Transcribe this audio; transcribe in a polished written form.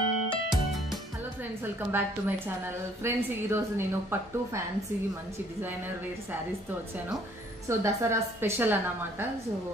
Hello friends, welcome back to my channel. Friends, ఈరోజు నేను పట్టు ఫ్యాన్సీ మంచి డిజైనర్ వేర్ శారీస్తో వచ్చాను. సో దసరా స్పెషల్ అన్నమాట. సో